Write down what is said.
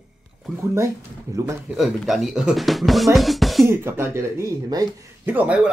คุณไหมเห็นรู้ไหมเออเป็นจานนี้เออคุณไหม กับจานเจเลยนี่เห็นไหมนึกออกไหมเวลา